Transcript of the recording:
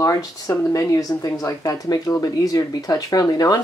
Enlarged some of the menus and things like that to make it a little bit easier to be touch friendly. Now on